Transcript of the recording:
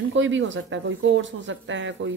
कोई भी हो सकता है, कोई कोर्स हो सकता है, कोई।